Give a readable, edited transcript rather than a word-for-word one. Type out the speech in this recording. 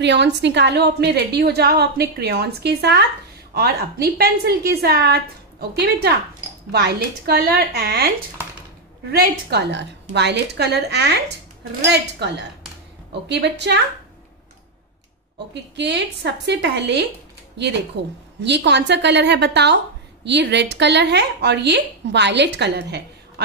Crayons निकालो अपने, ready हो जाओ अपने क्रेयॉन्स के साथ और अपनी पेंसिल के साथ। ओके बेटा, violet colour and red colour, violet colour and red colour. Okay बच्चा, ओके किड्स, सबसे पहले ये देखो, ये कौन सा कलर है बताओ? ये रेड कलर है और ये वायलेट कलर है।